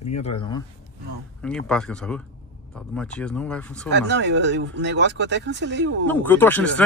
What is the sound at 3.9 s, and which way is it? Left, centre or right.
Speech, right.